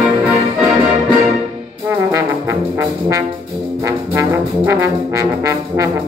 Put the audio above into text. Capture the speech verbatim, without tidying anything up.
(no speech)